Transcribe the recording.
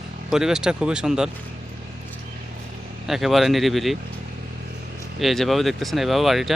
পরিবেশটা খুবই সুন্দর, একেবারে নিরিবিলি। এই যেভাবে দেখতেছেন এভাবে বাড়িটা।